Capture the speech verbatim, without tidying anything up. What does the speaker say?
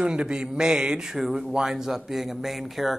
Soon-to-be mage who winds up being a main character.